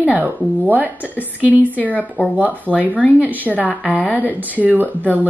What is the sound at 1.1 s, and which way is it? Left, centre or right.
Speech, left.